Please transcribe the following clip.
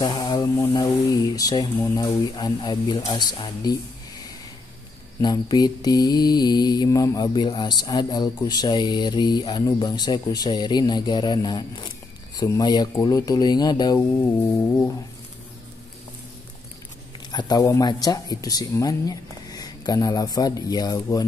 Al-Munawi Syekh Munawi an Abil As'adi nampi ti Imam Abil As'ad Al-Kusairi anu bangsa Kusairi nagarana. Summa yaqulu tuluy ngadawuh atawa maca itu si emannya kana lafad ya.